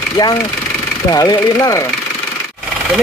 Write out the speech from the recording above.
yang balik liner. Ini.